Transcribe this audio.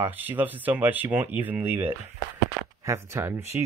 She loves it so much she won't even leave it half the time. She